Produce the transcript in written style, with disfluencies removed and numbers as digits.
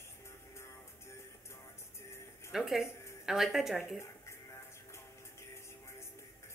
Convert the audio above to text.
Okay, I like that jacket.